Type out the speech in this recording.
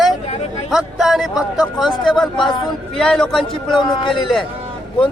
फक्त आणि फक्त कॉन्स्टेबल पासून PI लोकांची पिळवणूक केलेली आहे.